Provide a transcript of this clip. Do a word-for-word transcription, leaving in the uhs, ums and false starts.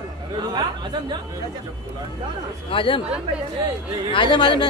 आजम आजम आजम।